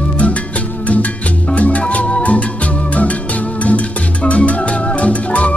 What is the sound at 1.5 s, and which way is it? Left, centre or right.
Music, left.